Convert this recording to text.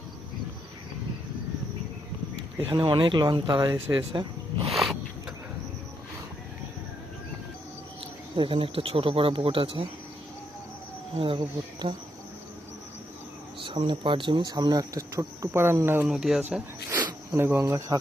এখানে অনেক লঞ্চ দাঁড়ায় এসে এসে। এখানে একটা ছোট বড় বোট আছে, দেখো বোটটা। সামনে পাট জমি, সামনে একটা ছোট্ট পাড়ার নদী আছে, মানে গঙ্গা।